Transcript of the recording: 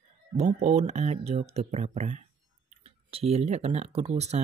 បងប្អូនអាចយកទៅប្រើប្រាស់ជាលក្ខណៈគ្រួសារ។